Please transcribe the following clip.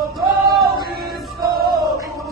Колискову.